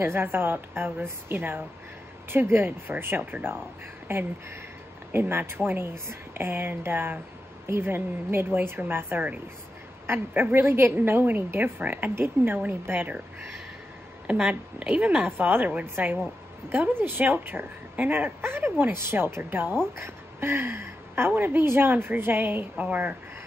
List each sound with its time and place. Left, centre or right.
0.0 s a woman's voice: right
14.2 s a woman's voice: right
20.0 s a sound: right
21.4 s a woman's voice: right